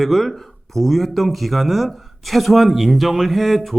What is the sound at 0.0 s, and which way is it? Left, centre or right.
Speech, centre.